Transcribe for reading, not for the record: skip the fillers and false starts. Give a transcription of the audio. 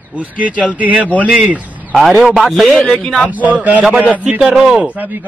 उसकी चलती है पुलिस। अरे वो बात सही है, लेकिन आप जबरदस्ती कर रहे हो।